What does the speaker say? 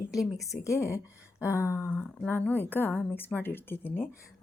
ಇಡ್ಲಿ ಮಿಕ್ಸಿಗೆ ನಾನು ಈಗ ಮಿಕ್ಸ್ ಮಾಡಿ ಇಡ್ತಿದ್ದೀನಿ.